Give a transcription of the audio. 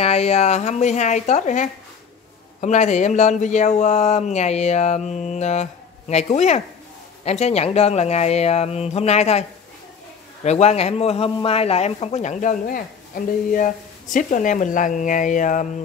Ngày 22 Tết rồi ha. Hôm nay thì em lên video ngày cuối ha. Em sẽ nhận đơn là ngày hôm nay thôi. Rồi qua ngày hôm mai là em không có nhận đơn nữa ha. Em đi ship cho anh em mình là ngày.